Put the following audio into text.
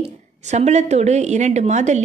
சம்பளத்தோடு 2 மாத.